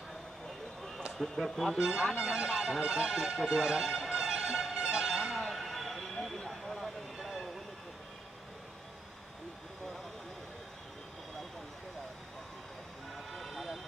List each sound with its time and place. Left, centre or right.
1.1 s speech: centre
1.8 s speech: centre
4.1 s music: centre
5.4 s vehicle: centre
7.2 s train: centre
13.1 s a sound: centre